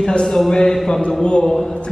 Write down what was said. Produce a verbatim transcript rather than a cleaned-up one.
Meters away from the wall.